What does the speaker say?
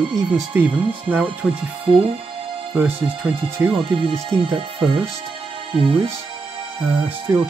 Even Stevens, now at 24 versus 22. I'll give you the Steam Deck first, always. Steel.